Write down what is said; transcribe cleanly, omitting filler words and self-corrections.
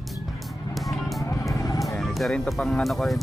Ayan, isa rin to pang ano ko rin.